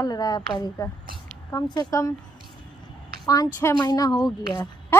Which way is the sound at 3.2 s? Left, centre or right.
Centre.